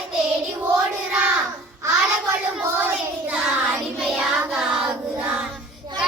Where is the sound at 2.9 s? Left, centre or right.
Centre.